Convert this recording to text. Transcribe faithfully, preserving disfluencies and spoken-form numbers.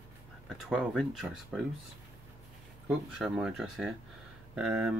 A twelve inch, I suppose. Oh, show my address here. Um,